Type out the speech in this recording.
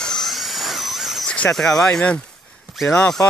C'est que ça travaille, man. C'est l'enfer.